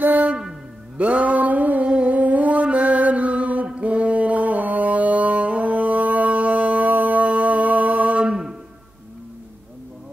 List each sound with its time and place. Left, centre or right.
0.0 s music: right